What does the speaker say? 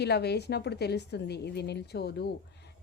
ఇలా వేసినప్పుడు తెలుస్తుంది ఇది నిల్చోదు.